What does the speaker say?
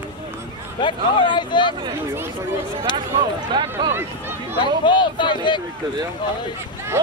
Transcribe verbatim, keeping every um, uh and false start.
Back door, Isaac! Back post, back post. Back post, Isaac!